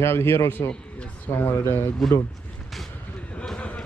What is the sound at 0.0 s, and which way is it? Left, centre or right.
A man's voice, left.